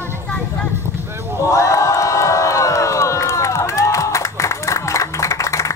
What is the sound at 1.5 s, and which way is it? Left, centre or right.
Crowd, left.